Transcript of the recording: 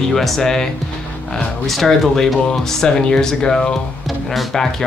USA. We started the label 7 years ago in our backyard.